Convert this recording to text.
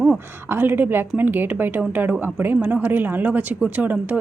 Already black man gate బయట ఉంటాడు. అప్పుడే మనోహరి లాన్లో వచ్చి కూర్చోవడంతో.